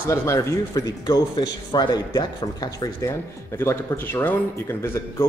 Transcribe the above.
So that is my review for the Go Fish Friday deck from Catchphrase Dan. And if you'd like to purchase your own, you can visit